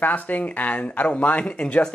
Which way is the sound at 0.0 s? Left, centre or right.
Left.